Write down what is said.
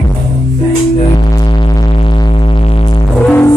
(no speech)